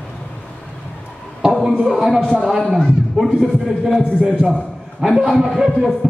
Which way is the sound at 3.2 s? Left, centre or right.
Centre.